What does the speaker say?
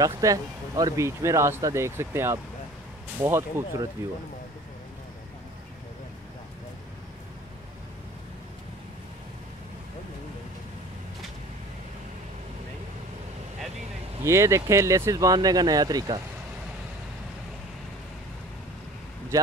दरख्त है और बीच में रास्ता देख सकते हैं आप, बहुत खूबसूरत व्यू है। ये देखें लेसेस बांधने का नया तरीका। जब।